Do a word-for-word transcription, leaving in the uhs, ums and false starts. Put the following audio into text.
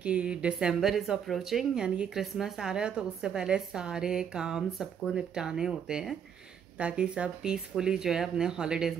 कि December is approaching, यानी कि क्रिसमस आ रहा है, तो उससे पहले सारे काम सबको निपटाने होते हैं ताकि सब पीसफुली जो है अपने हॉलीडेज़।